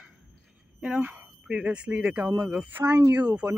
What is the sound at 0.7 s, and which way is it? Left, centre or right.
Speech, centre.